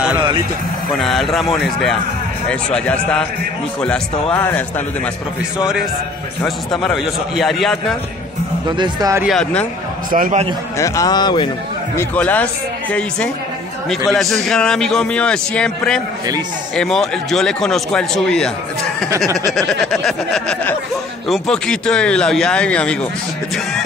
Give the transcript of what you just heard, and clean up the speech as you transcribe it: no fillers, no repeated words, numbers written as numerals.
Con Adalito. Con Adal Ramones, vea. Eso, allá está Nicolás Tobar, allá están los demás profesores. No, eso está maravilloso. ¿Y Ariadna? ¿Dónde está Ariadna? Está en el baño. Ah, bueno. Nicolás, ¿qué dice? Nicolás es gran amigo mío de siempre. Feliz. Yo le conozco a él su vida. Un poquito de la vida de mi amigo.